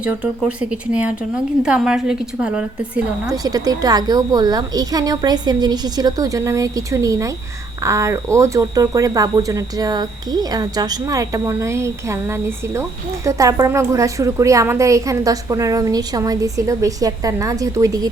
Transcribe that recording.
জোর করছে কিছু নেওয়ার জন্য, কিন্তু আমার আসলে কিছু ভালো লাগতেছিল না। তো সেটা তো একটু আগেও বললাম, এখানেও প্রায় সেম জিনিসই ছিল, তো ওই জন্য আমি আর কিছু নিই নাই। আর ও জোর টোর করে বাবুর জন্য একটা কি চশমা আর একটা মনে হয় খেলনা নিছিল। তো তারপর আমরা ঘোরা শুরু করি। আমাদের এখানে 10-15 মিনিট সময় দিছিল, বেশি একটা না, যেহেতু ওইদিকে।